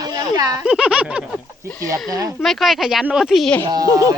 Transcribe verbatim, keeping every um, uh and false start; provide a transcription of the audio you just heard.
น้ำยา ขี้เกียจนะ ไม่ค่อยขยันโอที